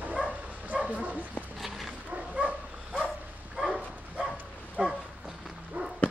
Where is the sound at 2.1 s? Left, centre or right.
Right.